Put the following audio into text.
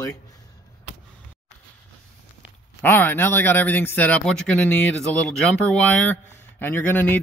All right, now that I got everything set up, what you're going to need is a little jumper wire, and you're going to need